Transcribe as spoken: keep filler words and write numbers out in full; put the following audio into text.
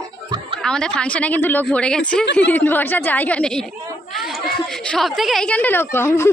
আমাদের ফাংশনে কিন্তু লোক ভরে গেছে, বসার জায়গা নেই। সব থেকে এইখানটা লোক কম।